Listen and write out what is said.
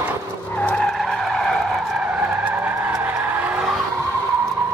(no speech)